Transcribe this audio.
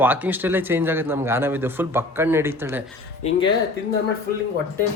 Walking ಸ್ಟೈಲೇ change ಆಗುತ್ತೆ ನಮ್ಗೆ. ಗಾನವಿದು full ಬಕ್ಕಂಡು ನಡೀತಾಳೆ ಹಿಂಗೆ. ತಿಂದಾದ್ಮೇಲೆ ಫುಲ್ ಹಿಂಗೆ ಹೊಟ್ಟೆ.